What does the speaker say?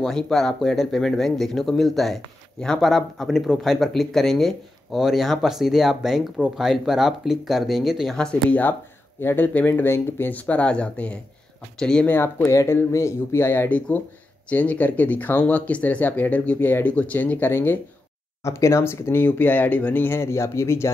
वहीं पर आपको Airtel payment bank देखने को मिलता है। यहाँ पर आप अपने प्रोफाइल पर क्लिक करेंगे और यहाँ पर सीधे आप बैंक प्रोफाइल पर आप क्लिक कर देंगे तो यहाँ से भी आप Airtel payment bank के पेज पर आ जाते हैं। अब चलिए मैं आपको एयरटेल में UPI ID को चेंज करके दिखाऊंगा किस तरह से आप एयरटेल की UPI ID को चेंज करेंगे। आपके नाम से कितनी UPI ID बनी है यदि आप ये भी जान।